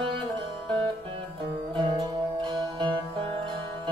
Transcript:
(no speech)